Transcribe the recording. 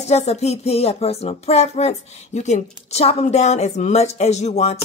It's just a PP, a personal preference. You can chop them down as much as you want.